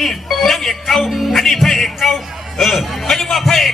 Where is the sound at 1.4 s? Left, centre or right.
Centre.